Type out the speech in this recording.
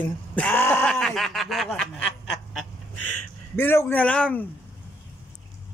Ay, bukas na. Bilog na lang.